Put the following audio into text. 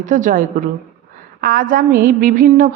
জয়গুরু। আজ আমি বিভিন্ন।